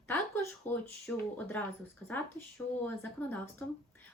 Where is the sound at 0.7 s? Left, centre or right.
Centre.